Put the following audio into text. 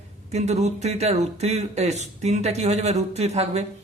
কিন্তু রুট থ্রিটা root three তিনটা কি হয়ে যাবে? রুট থ্রি থাকবে।